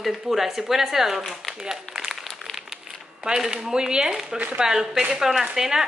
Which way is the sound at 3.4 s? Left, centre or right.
Centre.